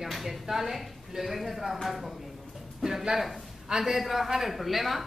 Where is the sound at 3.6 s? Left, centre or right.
Right.